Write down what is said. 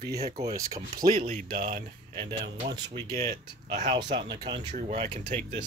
Vehicle is completely done, and then once we get a house out in the country where I can take this